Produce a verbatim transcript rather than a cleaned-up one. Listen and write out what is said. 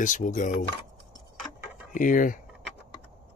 This will go here.